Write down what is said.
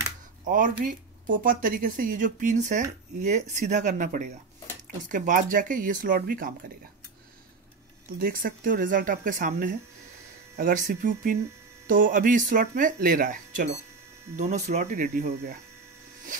और भी प्रॉपर तरीके से ये जो पिन्स है ये सीधा करना पड़ेगा, उसके बाद जाके ये स्लॉट भी काम करेगा। तो देख सकते हो रिजल्ट आपके सामने है। अगर CPU pin तो अभी इस स्लॉट में ले रहा है, चलो दोनों स्लॉट ही रेडी हो गया।